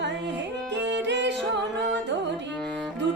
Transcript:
হে কি রে শোনো ধরি।